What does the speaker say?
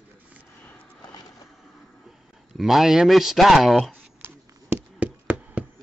Miami style.